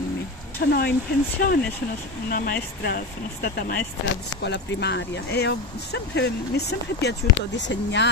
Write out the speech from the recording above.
Sono in pensione, sono una maestra, sono stata maestra di scuola primaria e mi è sempre piaciuto disegnare.